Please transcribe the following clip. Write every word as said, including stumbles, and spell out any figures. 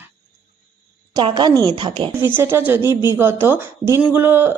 টাকা নিয়ে থাকে। ভিসাটা যদি বিগত দিনগুলো।